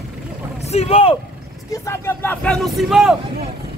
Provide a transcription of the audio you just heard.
Simo! Kisa pèp la fè nou Simo?